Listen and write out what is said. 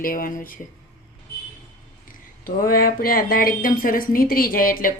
લેવાનું છે. તો હવે આપણે આ દાળ એકદમ સરસ નીતરી જાય એટલે.